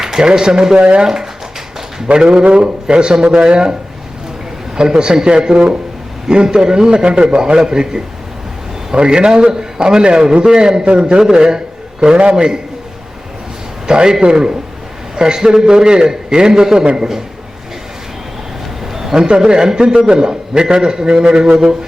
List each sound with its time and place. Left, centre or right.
0.0 s a sound: centre
0.3 s a man's voice: right
0.8 s speech: right
1.0 s speech: centre
2.1 s speech: right
2.5 s a man's voice: right
4.8 s a man's voice: right
10.8 s speech: right
11.2 s a man's voice: right
13.8 s a man's voice: right
16.8 s speech: right
18.9 s a sound: centre
19.4 s a man's voice: right